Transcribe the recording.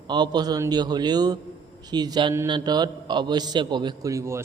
অপছন্দীয় হ'লেও সি জান্নাতত অৱশ্যে প্ৰৱেশ কৰিব।